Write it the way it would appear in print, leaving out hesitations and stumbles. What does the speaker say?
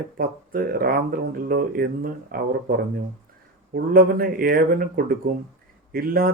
10 റാന്തലുണ്ടല്ലോ എന്ന് അവർ പറഞ്ഞു. ഉള്ളവന് ഏവനും കൊടുക്കും, ഇല്ലാ.